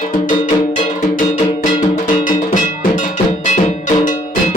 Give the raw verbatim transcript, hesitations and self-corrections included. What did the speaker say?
(no speech)